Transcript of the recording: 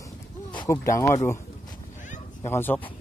খুব ডাঙৰ এইটো। এখন চাওক।